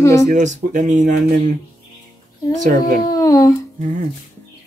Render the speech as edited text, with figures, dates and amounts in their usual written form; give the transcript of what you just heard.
You just put them in and then serve them. Oh.